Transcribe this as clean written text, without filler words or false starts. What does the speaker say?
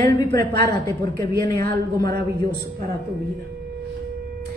Elvi, prepárate porque viene algo maravilloso para tu vida.